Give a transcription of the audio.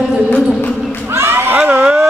De Meudon. Allez.